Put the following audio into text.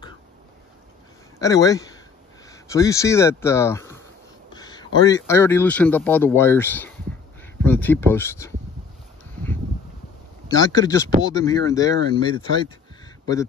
Anyway, so you see that I already loosened up all the wires from the T-post. Now I could have just pulled them here and there and made it tight, but the